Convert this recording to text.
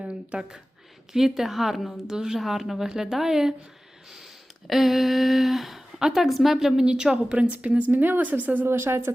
Так, квіти гарно, дуже гарно виглядає. А так, з меблями нічого, в принципі, не змінилося, все залишається.